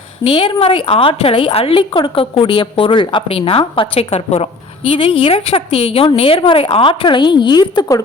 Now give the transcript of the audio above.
நேர்மறை ஆற்றலை அள்ளி கொடுக்கக்கூடிய பொருள் அப்படின்னா பச்சை கற்பூரம். இது இறை சக்தியையும் நேர்மறை ஆற்றலையும் ஈர்த்து.